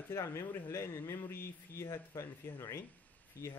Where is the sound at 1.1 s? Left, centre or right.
Left.